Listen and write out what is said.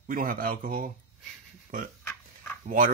We don't have alcohol, but water.